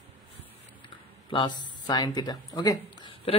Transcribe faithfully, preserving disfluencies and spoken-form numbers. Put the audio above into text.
plus sine theta, okay? তো এটা।